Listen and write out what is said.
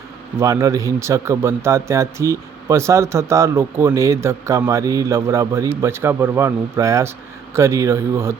વાનર હિંસક બનતા ત્યાંથી પસાર થતા લોકોને ધક્કા મારી લવરા ભરી બચકા ભરવાનો પ્રયાસ કરી રહ્યું હતું.